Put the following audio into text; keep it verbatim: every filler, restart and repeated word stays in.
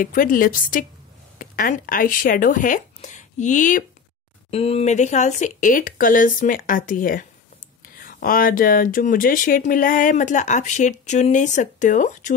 Liquid lipstick and eye shadow है। ये मेरे ख्याल से एट कलर्स में आती है और जो मुझे शेड मिला है, मतलब आप शेड चुन नहीं सकते हो।